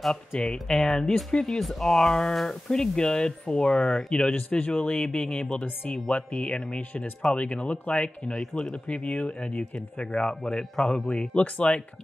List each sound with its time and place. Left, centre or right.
0.0 s speech: centre
11.1 s speech: left